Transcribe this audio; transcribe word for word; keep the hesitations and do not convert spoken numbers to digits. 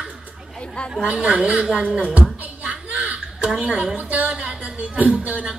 ยันไหนยันไหนวะ ไอ้ยันน่ะ ยันไหนอะ กูเจอนะเดี๋ยวนี้ถ้ากูเจอนะ